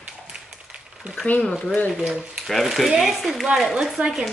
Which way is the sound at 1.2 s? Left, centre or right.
Left.